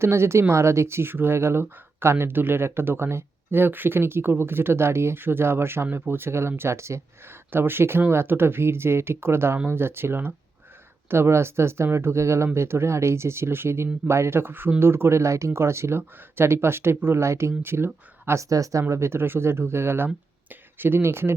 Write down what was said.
না যেতেই মারা দেখছি শুরু হয়ে গেল কানের দুলের একটা দোকানে। যাই হোক, সেখানে কী করবো, কিছুটা দাঁড়িয়ে সোজা আবার সামনে পৌঁছে গেলাম চার্চে। তারপর সেখানেও এতটা ভিড় যে ঠিক করে দাঁড়ানোও যাচ্ছিল না। তারপর আস্তে আস্তে আমরা ঢুকে গেলাম ভেতরে। আর এই যে ছিল সেই দিন বাইরেটা খুব সুন্দর করে লাইটিং করা ছিল, চারিপাশটাই পুরো লাইটিং ছিল। আস্তে আস্তে আমরা ভেতরে সোজা ঢুকে গেলাম। সেদিন এখানে।